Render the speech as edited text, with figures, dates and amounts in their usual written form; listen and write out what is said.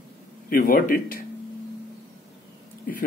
Revert it. If you